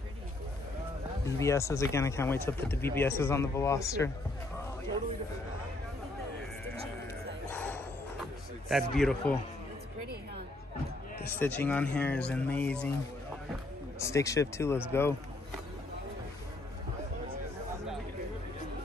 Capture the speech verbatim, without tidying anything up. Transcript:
B B S's again. I can't wait to put the B B S's on the Veloster. That's beautiful. It's pretty, huh? The stitching on here is amazing. Stick shift too, let's go.